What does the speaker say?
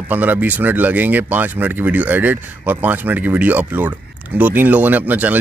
15-20 minute लगेंगे, 5 minute की video edit और 5 मिनट की वीडियो अपलोड। 2-3 लोगों ने अपना चैनल।